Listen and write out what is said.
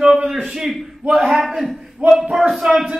Over their sheep, what happened? What bursts onto